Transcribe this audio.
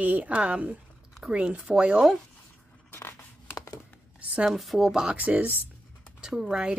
Green foil, some full boxes to write.